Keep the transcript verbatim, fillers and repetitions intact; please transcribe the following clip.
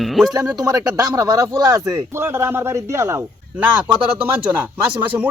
কইছিলাম যে তোমার একটা দামরা ভাড়া ফুলা আছে, ফুলাটা আমার বাড়ি দিয়া লাও। না, কথাটা তো মানছো না, মাসে মাসে।